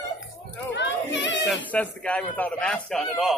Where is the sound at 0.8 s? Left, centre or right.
Left.